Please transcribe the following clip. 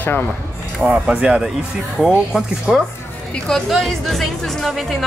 Chama. Ó, rapaziada, e ficou... Quanto que ficou? Ficou 2.299.